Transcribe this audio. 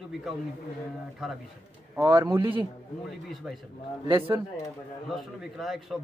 बिका 18-20 रुपये। और मूली जी? मूली 20-22 रुपये। लहसुन? लहसुन बिक रहा है 100।